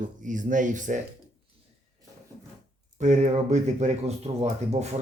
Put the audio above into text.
І з неї все переробити, переконструвати. Бо.